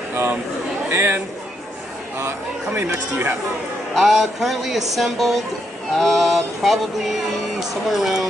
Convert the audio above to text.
And how many mechs do you have? Currently assembled, probably somewhere around